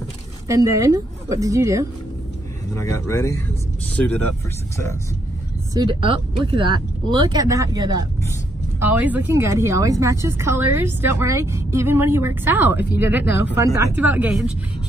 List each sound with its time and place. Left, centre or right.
0.5 s a woman's voice: centre
2.7 s speech: centre
5.8 s a woman's voice: centre